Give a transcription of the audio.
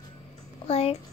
Like.